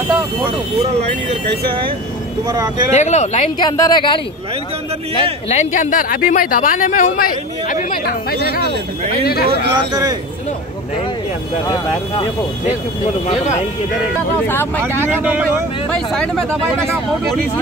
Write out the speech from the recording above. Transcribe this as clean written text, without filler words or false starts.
पूरा लाइन इधर कैसे है तुम्हारा? अकेले देख लो, लाइन के अंदर है गाड़ी। लाइन के अंदर नहीं है, लाइन के अंदर। अभी मैं दबाने में हूँ, मैं अभी मैं देखा main road block करे। सुनो, लाइन के अंदर है, बाहर देखो, देख के बोलो, लाइन के इधर है। साहब मैं क्या कर रहा हूँ, मैं साइड में दबाई लगा।